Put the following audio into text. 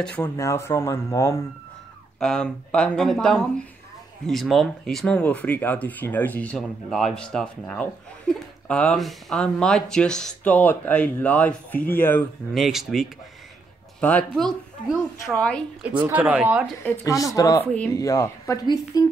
For now from my mom. But I'm gonna tell his mom. His mom will freak out if she knows he's on live stuff now. I might just start a live video next week, but we'll try. It's kind of hard. It's kind of hard for him. Yeah. But we think.